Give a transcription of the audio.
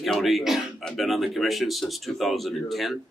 County. I've been on the commission since 2010.